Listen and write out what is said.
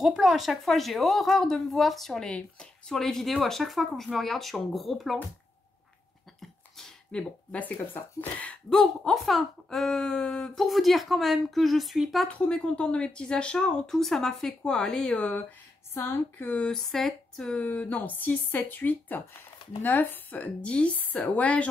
Gros plan à chaque fois, j'ai horreur de me voir sur les vidéos. À chaque fois quand je me regarde, je suis en gros plan. Mais bon, bah c'est comme ça. Bon, enfin, pour vous dire quand même que je suis pas trop mécontente de mes petits achats. En tout, ça m'a fait quoi? Allez, 5, 7, non, 6, 7, 8, 9, 10. Ouais,